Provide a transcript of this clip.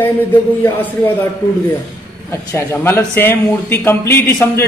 Time में देखो ये आशीर्वाद हाथ टूट गया। अच्छा, मतलब सेम मूर्ति कंप्लीट ही समझो।